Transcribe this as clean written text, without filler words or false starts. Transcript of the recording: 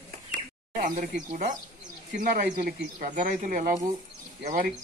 అందరికీ కూడా చిన్న రైతులకి, పెద్ద రైతులు ఎలాగూ ఎవరి.